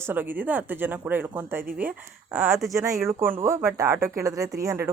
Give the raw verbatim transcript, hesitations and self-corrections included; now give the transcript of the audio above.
ಬಸ್ಸಲ್ಲಿ ಹೋಗಿದ್ದಿದ್ದು ಹತ್ತು ಜನ ಕೂಡ ಇಳ್ಕೊತಾ ಇದ್ದೀವಿ. ಹತ್ತು ಜನ ಇಳ್ಕೊಂಡ್ವು. ಬಟ್ ಆಟೋ ಕೇಳಿದ್ರೆ ತ್ರೀ ಹಂಡ್ರೆಡ್.